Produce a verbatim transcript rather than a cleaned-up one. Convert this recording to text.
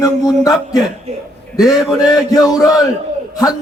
군답게 네 번의 겨울을 한.